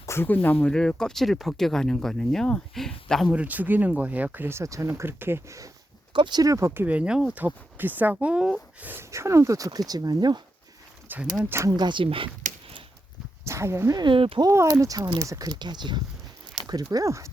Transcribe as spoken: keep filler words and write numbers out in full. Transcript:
굵은 나무를 껍질을 벗겨가는 거는요, 나무를 죽이는 거예요. 그래서 저는 그렇게 껍질을 벗기면요, 더 비싸고 효능도 좋겠지만요, 저는 장가지만 자연을 보호하는 차원에서 그렇게 하죠. 그리고요.